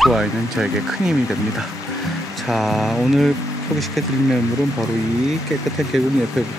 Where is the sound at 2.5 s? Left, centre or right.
Centre.